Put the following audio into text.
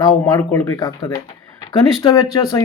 ನಾವು ಮಾಡಿಕೊಳ್ಬೇಕಾಗ್ತದೆ. ಕನಿಷ್ಠ ವೆಚ್ಚ.